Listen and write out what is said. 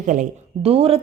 தூர.